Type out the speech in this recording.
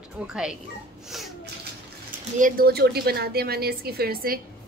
वो खाएगी। ये दो चोटी बना दी मैंने इसकी फिर से।